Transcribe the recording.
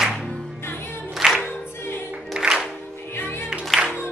I am a mountain. I am a